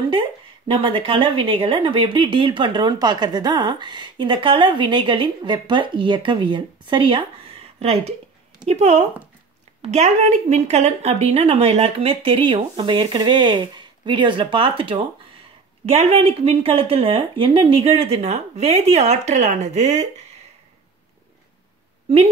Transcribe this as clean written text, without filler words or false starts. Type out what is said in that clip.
நம்ம அந்த கள வினைகளை நம்ம எப்படி டீல் பண்ணுறோன்னு பார்க்கறது தான் இந்த கள வினைகளின் வெப்ப இயக்கவியல். சரியா? ரைட். இப்போது கேல்வானிக் மின்கலன் அப்படின்னா நம்ம எல்லாருக்குமே தெரியும், நம்ம ஏற்கனவே வீடியோஸில் பார்த்துட்டோம். கேல்வானிக் மின்கலத்தில் என்ன நிகழுதுன்னா, வேதி ஆற்றலானது மின்